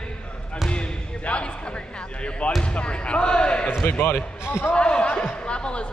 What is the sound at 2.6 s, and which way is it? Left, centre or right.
A man's voice, left.